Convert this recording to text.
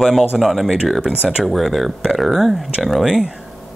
I'm also not in a major urban center where they're better, generally.